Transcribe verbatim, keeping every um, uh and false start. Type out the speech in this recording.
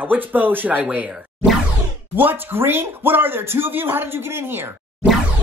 Which bow should I wear? What, green? What are there, two of you? How did you get in here?